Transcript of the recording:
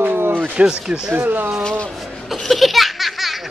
Qu'est-ce que c'est? Hello.